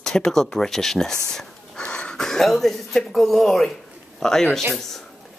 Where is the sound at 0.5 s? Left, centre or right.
Centre.